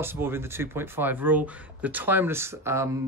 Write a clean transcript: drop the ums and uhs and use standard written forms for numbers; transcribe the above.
Possible within the 2.5 rule. The timeless.